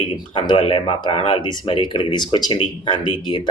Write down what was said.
అందువల్లే మా ప్రాణాలు తీసి మరీ ఇక్కడికి తీసుకొచ్చింది అంది గీత.